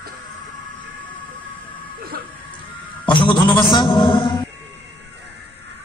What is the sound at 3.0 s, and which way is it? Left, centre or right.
A man's voice, left.